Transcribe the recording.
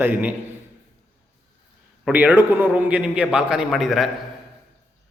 ಇದ್ದೀನಿ ನೋಡಿ. ಎರಡಕ್ಕೂ ರೂಮ್ಗೆ ನಿಮಗೆ ಬಾಲ್ಕನಿ ಮಾಡಿದ್ದಾರೆ.